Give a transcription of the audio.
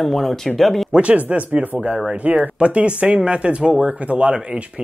M102W, which is this beautiful guy right here. But these same methods will work with a lot of HP